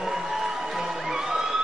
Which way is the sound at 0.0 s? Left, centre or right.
Centre.